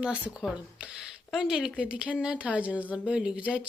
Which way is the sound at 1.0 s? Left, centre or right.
Centre.